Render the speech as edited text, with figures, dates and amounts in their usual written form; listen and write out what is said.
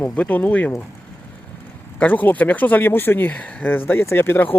Бетонуємо. Кажу хлопцям, якщо зальємо сьогодні, здається, я підраховував.